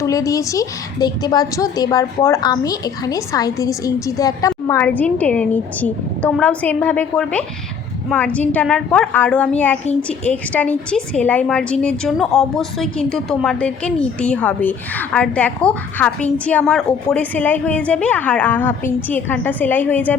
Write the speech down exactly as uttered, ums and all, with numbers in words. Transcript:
তুলে দিয়েছি, দেখতে পাচ্ছ। দেবার পর আমি এখানে সাঁইত্রিশ ইঞ্চিতে একটা মার্জিন টেনে নিচ্ছি। তোমরাও সেমভাবে করবে। মার্জিন টানার পর আরও আমি এক ইঞ্চি এক্সট্রা নিচ্ছি সেলাই মার্জিনের জন্য, অবশ্যই কিন্তু তোমাদেরকে নিতেই হবে। আর দেখো, হাফ ইঞ্চি আমার ওপরে সেলাই হয়ে যাবে আর হাফ ইঞ্চি এখানটা সেলাই হয়ে যাবে।